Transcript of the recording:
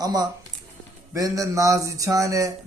Ama benden nazicane.